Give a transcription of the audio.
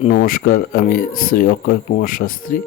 নমস্কার, আমি শ্রী অক্ষয় কুমার শাস্ত্রী।